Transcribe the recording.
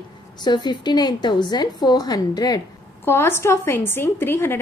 So 59,400. Cost of fencing 300.